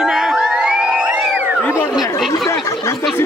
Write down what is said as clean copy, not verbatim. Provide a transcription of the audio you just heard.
Výborně, vidíte? Vemte si.